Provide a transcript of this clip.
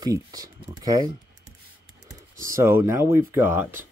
Feet, okay? So now we've got